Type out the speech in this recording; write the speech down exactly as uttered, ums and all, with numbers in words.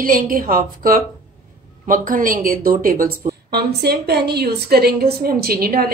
लेंगे half cup, मक्खन लेंगे दो टेबलस्पून। हम सेम पैन ही यूज करेंगे, उसमें हम चीनी डालेंगे।